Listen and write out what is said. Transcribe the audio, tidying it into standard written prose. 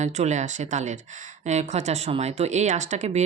চলে আসে তালের খচার সময়। তো এই আঁশটাকে বের